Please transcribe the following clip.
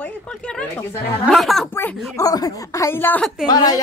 Cualquier rato. Ah, pues, oh, ahí la va a tener.